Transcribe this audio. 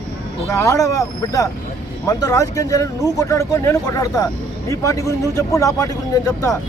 ఒక ఆడ బిడ్డ మనతో రాజకీయం చేయాలని నువ్వు కొట్లాడుకో, నేను కొట్లాడతా. నీ పార్టీ గురించి నువ్వు చెప్పు, నా పార్టీ గురించి నేను చెప్తా.